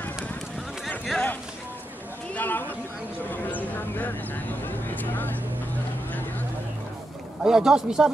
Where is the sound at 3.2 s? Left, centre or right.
Left.